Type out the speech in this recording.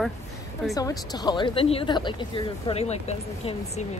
I'm so much taller than you that like if you're recording like this, you can't see me.